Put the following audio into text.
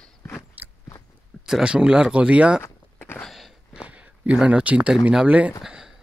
Tras un largo día y una noche interminable,